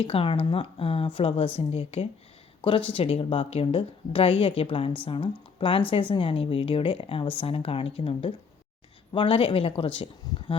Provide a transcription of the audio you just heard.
ഈ കാണുന്ന ഫ്ലവേഴ്സിന്റെയൊക്കെ കുറച്ച് ചെടികൾ ബാക്കിയുണ്ട്. ഡ്രൈ ആക്കിയ പ്ലാന്റ്സ് ആണ്. പ്ലാന്റ് സൈസ് ഞാൻ ഈ വീഡിയോയുടെ അവസാനം കാണിക്കുന്നുണ്ട്. വളരെ വില കുറച്ച്.